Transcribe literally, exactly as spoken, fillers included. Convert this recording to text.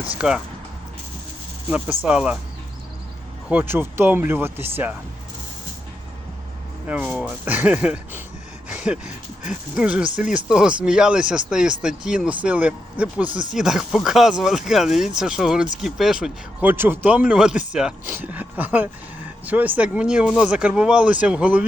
Написала: "Хочу втомлюватися". Вот. Дуже в селі з того сміялися, з тієї статті, носили по сусідах, показували. Дивіться, що городські пишуть, "хочу втомлюватися". Але щось так мені воно закарбувалося в голові.